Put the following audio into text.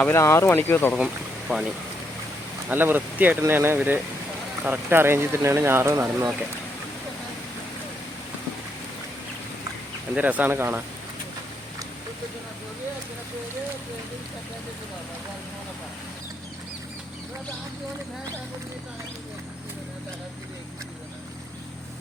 രാവിലെ 6 മണിക്ക് തുടങ്ങും പണി. നല്ല വൃത്തിയായിട്ട് തന്നെയാണ് ഇവർ കറക്റ്റ് അറേഞ്ച് ചെയ്തിട്ട് തന്നെയാണ് ഞാറ് നടുന്നതൊക്കെ. എന്ത് രസമാണ് കാണാൻ.